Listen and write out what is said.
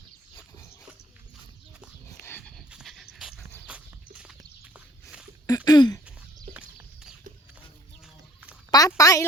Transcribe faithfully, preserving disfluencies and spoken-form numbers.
ไปไป.